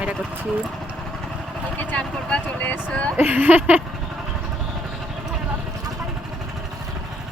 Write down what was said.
এটা করছি। কে চান করবা চলে এসো।